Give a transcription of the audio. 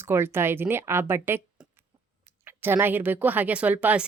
ಕೊಳ್ತಾ ಇದ್ದೀನಿ. ಆ ಬಟ್ಟೆ ಚೆನ್ನಾಗಿರಬೇಕು, ಹಾಗೆ ಸ್ವಲ್ಪ.